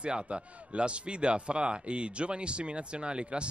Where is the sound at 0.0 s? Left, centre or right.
Right.